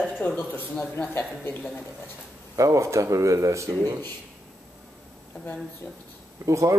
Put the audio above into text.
Ki, orada otursunlar bina təhvil verilənə qədər. Nə vaxt təhvil verirlər sizə? Bilmirik. Xəbərimiz yoxdur. Yuxarı.